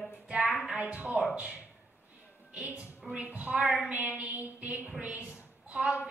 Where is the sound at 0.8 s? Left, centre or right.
Right.